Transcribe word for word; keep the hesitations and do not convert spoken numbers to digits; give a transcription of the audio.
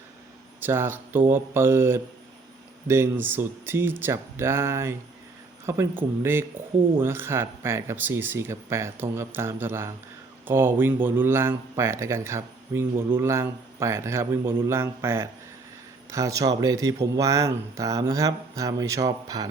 จากตัวเปิด เด่นสุดที่จับได้ เขาเป็นกลุ่มเลขคู่นะขาด แปด กับ สี่ สี่ กับ แปด ตรงกับตามตาราง ก็วิ่งบนรุ่นล่าง แปดด้วยกันครับ วิ่งบนรุ่นล่าง แปด นะครับ วิ่งบนรุ่นล่าง แปด ถ้าชอบเลขที่ผมวางตามนะครับ ถ้าไม่ชอบผ่าน